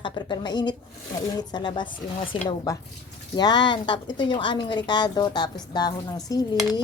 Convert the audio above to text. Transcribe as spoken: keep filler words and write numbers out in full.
Prepare mainit, mainit sa labas, yung masilaw ba. Yan, tapos ito yung aming rekado, tapos dahon ng sili.